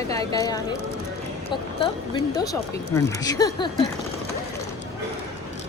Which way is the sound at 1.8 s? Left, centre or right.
Centre.